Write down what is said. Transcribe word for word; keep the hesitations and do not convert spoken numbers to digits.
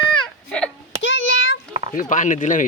পানি দিলাম।